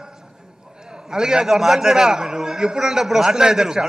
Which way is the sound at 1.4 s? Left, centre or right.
Centre.